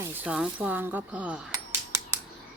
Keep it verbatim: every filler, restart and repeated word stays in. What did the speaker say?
ใส่สองฟองก็พอ